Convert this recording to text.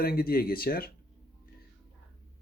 Rengi diye geçer.